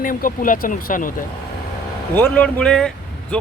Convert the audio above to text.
नेमकं पुलाचं नुकसान होत आहे? ओव्हरलोडमुळे जो.